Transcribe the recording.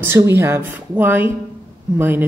So we have y minus